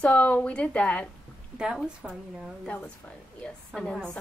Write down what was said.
So we did that. That was fun, you know. That was fun, yes. And then